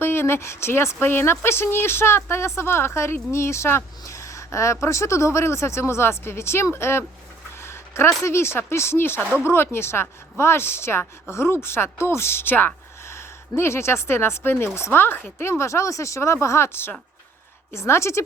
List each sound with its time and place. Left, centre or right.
0.0 s a woman's voice: left
7.6 s a sound: left
8.2 s a woman's voice: left